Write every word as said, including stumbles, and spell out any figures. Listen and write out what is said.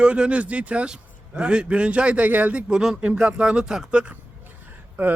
Gördüğünüz Dieter, bir- birinci ayda geldik. Bunun imdatlarını taktık.